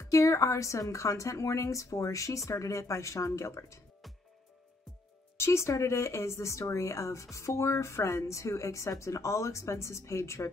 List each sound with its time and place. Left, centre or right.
0.0 s speech: left
5.4 s speech: left